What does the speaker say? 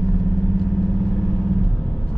(no speech)